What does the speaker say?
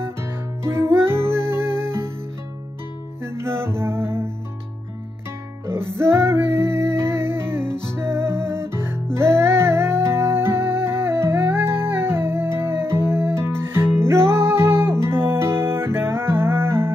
We will live in the light of the risen Lamb. No more night.